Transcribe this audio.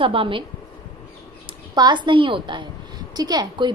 में पास नहीं होता है, ठीक है, कोई।